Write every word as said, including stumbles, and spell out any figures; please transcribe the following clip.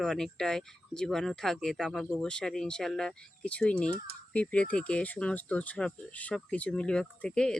অনেকটাই জীবাণু থাকে। তা আমার গোবর সারে ইনশাল্লাহ কিছুই নেই, পিঁপড়ে থেকে সমস্ত সব সব কিছু মিলিবাগ থেকে।